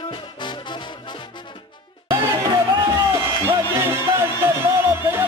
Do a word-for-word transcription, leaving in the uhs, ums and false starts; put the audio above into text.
Allí está este toro que ya